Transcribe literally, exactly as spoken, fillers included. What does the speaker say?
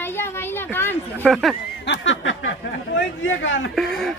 कोई दिए गाना।